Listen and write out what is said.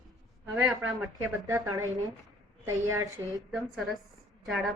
હવે આપણા મઠિયા બધા તળાઈને તૈયાર છે, એકદમ સરસ જાડા.